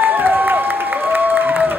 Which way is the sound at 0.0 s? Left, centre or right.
Right.